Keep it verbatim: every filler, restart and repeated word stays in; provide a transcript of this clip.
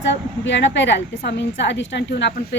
बियाणं पेराल ते स्वामींचं अधिष्ठान ठेवून आपण.